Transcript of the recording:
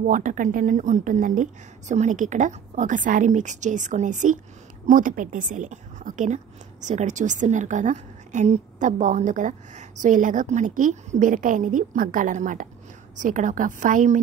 Water content ఉంటుందండి. So మనకి ఇక్కడ ఒకసారి మిక్స్ చేసుకునేసి మూత పెట్టేసేయాలి, ఓకేనా. సో ఇక్కడ చూస్తున్నారు కదా ఎంత బాగుందో కదా. సో ఇలాగ మనకి బీరకాయ అనేది మగ్గాలన్నమాట. సో ఇక్కడ ఒక 5